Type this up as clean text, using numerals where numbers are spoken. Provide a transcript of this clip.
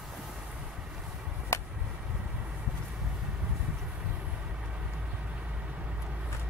(no speech)